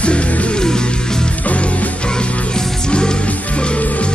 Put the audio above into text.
(no speech)